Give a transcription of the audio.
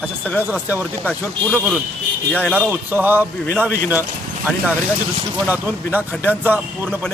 अशा सगळ्याच रस्त्यावरती पॅचवर्क पूर्ण करून या येणारा उत्सव हा विनाविघ्न आणि नागरिकांच्या दृष्टिकोनातून बिना खड्ड्यांचा पूर्णपणे.